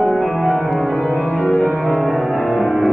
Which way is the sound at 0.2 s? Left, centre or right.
Centre.